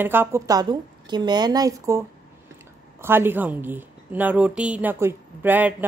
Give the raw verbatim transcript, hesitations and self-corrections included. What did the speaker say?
मैंने कहा आपको बता दूं कि मैं ना इसको खाली खाऊंगी, ना रोटी ना कोई ब्रेड ना।